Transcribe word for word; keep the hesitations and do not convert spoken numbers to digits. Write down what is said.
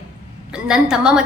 ನನ್ನ ತಮ್ಮ.